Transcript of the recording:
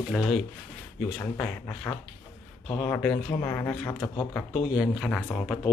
เลย อยู่ชั้น 8 นะครับ พอเดินเข้ามานะครับ จะพบกับตู้เย็นขนาด 2 ประตู